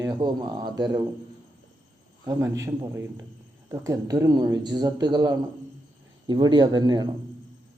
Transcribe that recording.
സ്നേഹവും ആദരവും. ആ മനുഷ്യൻ പറയുന്നുണ്ട്. ഇതൊക്കെ എന്തൊരു മുഅ്ജിസത്തുകളാണ്. ഇവിടെ അതന്നെയാണ്.